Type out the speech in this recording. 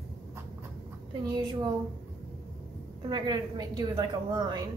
Unusual. I'm not gonna do it like a line.